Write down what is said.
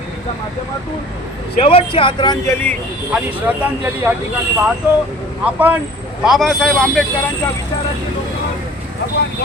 माध्यमातून शेवटची आदरांजली आणि श्रद्धांजली या ठिकाणी वाहतो. आपण बाबासाहेब आंबेडकरांच्या विचाराचे लोक, भगवान.